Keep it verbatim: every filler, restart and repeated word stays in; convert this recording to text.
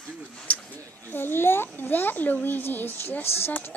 That, that Luigi is just such